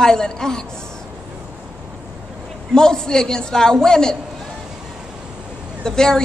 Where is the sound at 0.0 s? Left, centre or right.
Centre.